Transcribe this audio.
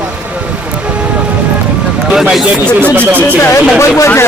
माहिती आहे किती लोकांचा मृत्यू झालेला आहे?